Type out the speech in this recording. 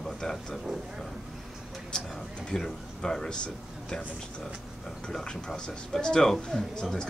About that, the computer virus that damaged the production process. But still, something's